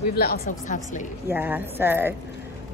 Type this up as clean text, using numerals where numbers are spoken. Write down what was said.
We've let ourselves have sleep. Yeah, so.